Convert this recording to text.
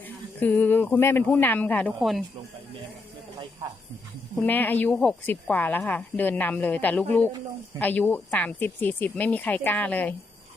คือคุณแม่เป็นผู้นำค่ะทุกคน ลงไปแม่ว่าไม่เป็นไรค่ะ คุณแม่อายุ60กว่าแล้วค่ะ เดินนำเลย แต่ลูกๆ อายุ30-40ไม่มีใครกล้าเลย